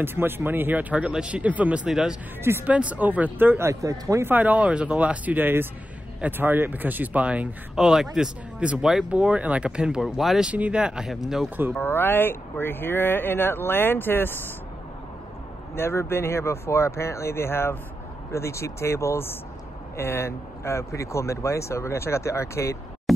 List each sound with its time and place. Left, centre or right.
0.0 s speech: right
1.9 s speech: centre
2.6 s speech: right
3.8 s speech: right
4.4 s speech: right
7.7 s speech: centre
8.5 s speech: centre
10.4 s speech: right
11.8 s speech: left
15.7 s speech: left
23.1 s a sound: centre